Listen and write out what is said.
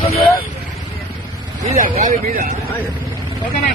మీద.